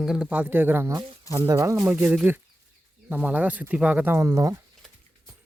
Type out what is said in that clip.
அங்கேருந்து பார்த்துட்டே இருக்கிறாங்க. அந்த வேலை நம்மளுக்கு எதுக்கு? நம்ம அழகாக சுற்றி பார்க்க தான் வந்தோம்.